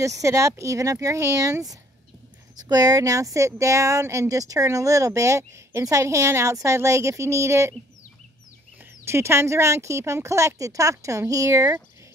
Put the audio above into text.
Just sit up, even up your hands. Square. Now sit down and just turn a little bit. Inside hand, outside leg if you need it. 2 times around, keep them collected. Talk to them. Here.